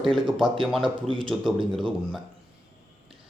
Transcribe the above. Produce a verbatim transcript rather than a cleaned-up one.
பட்டேலுக்கு பாத்தியமான பூர்வீக சொத்து அப்படிங்கிறது உண்மை.